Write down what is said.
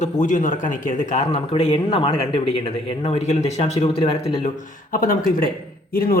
പൂജ്യം എന്ന് ഉറക്കാൻ നിൽക്കരുത്, കാരണം നമുക്കിവിടെ എണ്ണമാണ് കണ്ടുപിടിക്കേണ്ടത്. എണ്ണം ഒരിക്കലും ദശാംശ രൂപത്തിൽ വരത്തില്ലല്ലോ. അപ്പോൾ നമുക്കിവിടെ 200.